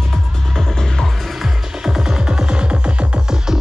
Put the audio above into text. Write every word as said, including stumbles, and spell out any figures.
(no speech)